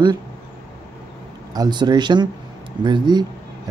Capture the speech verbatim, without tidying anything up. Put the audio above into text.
Ulceration with the.